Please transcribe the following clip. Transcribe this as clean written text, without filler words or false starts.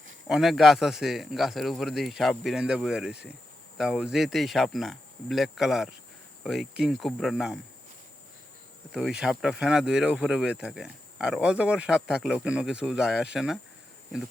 অনেক গাছ আছে, গাছের উপরে দেখি সাপ বিরান্দা বইয়া রয়েছে। তাও যেতেই সাপ না, ব্ল্যাক কালার, ওই কিং কোবরার নাম। তো ওই সাপটা ফেনা ধইরা উপরে বয়ে থাকে। আর অজগর সাপ থাকলেও কোনো কিছু যায় আসে না, কিন্তু।